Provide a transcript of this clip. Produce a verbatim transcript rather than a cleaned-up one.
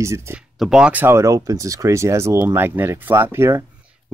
Easy to take. The box, how it opens is crazy. It has a little magnetic flap here.